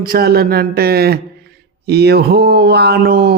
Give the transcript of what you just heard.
అంటే యెహోవాను.